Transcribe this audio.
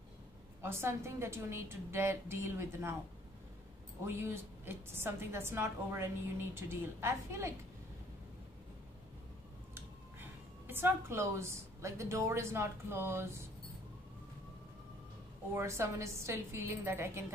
Or something that you need to deal with now. Or it's something that's not over and you need to deal. I feel like it's not closed. Like the door is not closed. Or someone is still feeling that I can